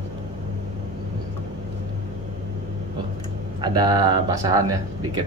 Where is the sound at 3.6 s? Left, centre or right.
Centre.